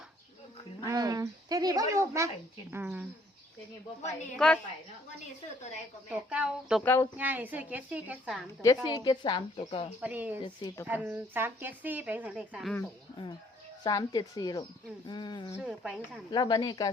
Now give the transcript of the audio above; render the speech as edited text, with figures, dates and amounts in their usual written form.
ทีนี้บ่ยุบไหม อืม ก็ วันนี้ซื้อตัวใดก็แม่ ตัวเก่า ตัวเก่า ง่ายซื้อ74 73ตัว 74 73ตัวเก่า พอดี 74ตัวเก่า อัน374ไปจังซั่นเลขสามตัว 374ลูก อืม ซื้อไปจังซั่น แล้วบัดนี้ก็